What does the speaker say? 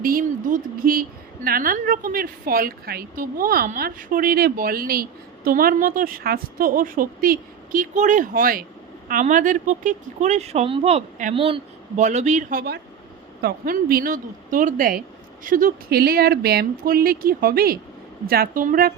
ডিম, দুধ, ঘি, নানান রকমের ফল খাই, তবুও আমার শরীরে বল নেই। তোমার মতো স্বাস্থ্য ও শক্তি কি করে হয়? আমাদের পক্ষে কি করে সম্ভব এমন বলবীর হবার? তখন বিনোদ উত্তর দেয়, শুধু খেলে আর ব্যায়াম করলে কি হবে? যা তোমরা